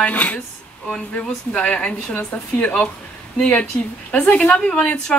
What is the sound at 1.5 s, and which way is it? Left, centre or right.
A woman's voice, left.